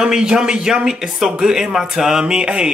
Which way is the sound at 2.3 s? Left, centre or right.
Right.